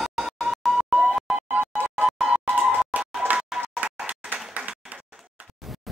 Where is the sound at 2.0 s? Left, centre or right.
Centre.